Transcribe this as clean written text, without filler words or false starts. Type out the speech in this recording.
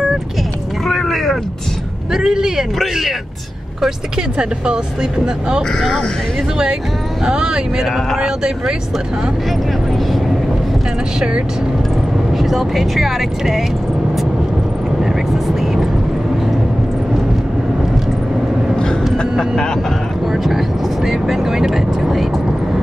Working. Brilliant! Brilliant! Brilliant! Of course, the kids had to fall asleep in the... Oh, no, maybe he's awake. Oh, you made a Memorial Day bracelet, huh? I got my shirt. And a shirt. She's all patriotic today. Maverick's asleep. Poor child. They've been going to bed too late.